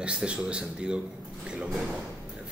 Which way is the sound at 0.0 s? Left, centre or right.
Centre.